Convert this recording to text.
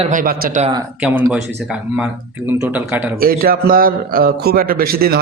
আর ভাই বাচ্চাটা কেমন বয়স হয়েছে? একদম টোটাল কাটার বয়স? এইটা আপনার খুব একটা বেশি দিন।